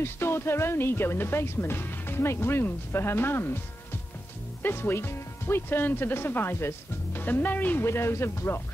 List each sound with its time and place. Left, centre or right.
0.0 s speech: left
4.6 s speech: left
7.8 s speech: left